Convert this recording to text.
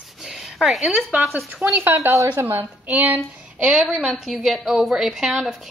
All right, in this box is $25 a month, and every month you get over a pound of